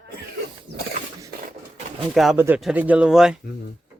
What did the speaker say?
કેમ કે આ બધું ઠરી ગયેલું હોય.